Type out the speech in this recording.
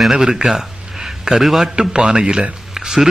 நினைவு இருக்கா? கருவாட்டு பானையில சிறு.